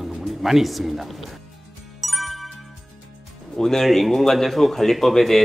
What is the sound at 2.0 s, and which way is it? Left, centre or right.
Music, centre.